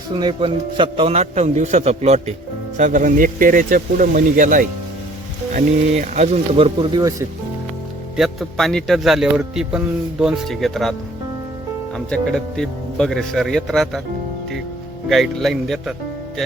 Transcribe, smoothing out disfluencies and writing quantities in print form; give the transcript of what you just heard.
नाही पण 57-58 दिवसाचा प्लॉट आहे. साधारण एक पेऱ्याच्या पुढं मनी गेला आहे आणि अजून तर भरपूर दिवस आहेत. त्यात पाणी टच झाल्यावरती पण दोन घेत राहतो. आमच्याकडे ते बगरे सर येत राहतात, ते गाईडलाईन देतात. त्या.